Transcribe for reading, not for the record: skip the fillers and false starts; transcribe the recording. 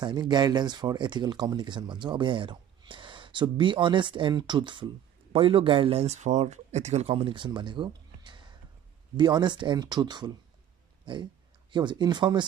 हामी guidelines for ethical communication भन्छौँ। अब यहाँ हेरौँ। So be honest and truthful. पहिलो guidelines for ethical communication भनेको be honest and truthful है। के भन्छ, इन्फर्मेसन।